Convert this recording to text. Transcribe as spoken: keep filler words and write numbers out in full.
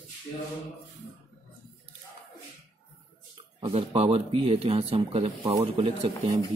अगर power P है तो यहाँ से हम कर, पावर को लिख सकते हैं।